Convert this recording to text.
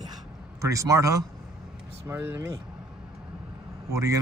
Pretty smart, huh? Smarter than me. What are you going